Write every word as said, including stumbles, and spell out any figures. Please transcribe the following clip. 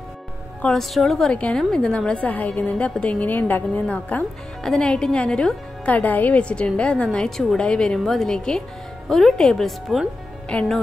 Cholesterol കുറയ്ക്കാനും ഇത് നമ്മളെ സഹായിക്കുന്നുണ്ട്. അപ്പോൾ ഇതെങ്ങനെയാണ് ഉണ്ടാക്കുന്നതെന്ന് നോക്കാം. അതിനായിട്ട് ഞാനൊരു കടായി വെച്ചിട്ടുണ്ട്. അത് നന്നായി ചൂടായി വരുമ്പോൾ അതിലേക്ക് ഒരു ടേബിൾ സ്പൂൺ എണ്ണ.